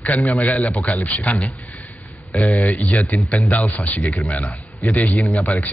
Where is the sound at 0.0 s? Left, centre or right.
Left.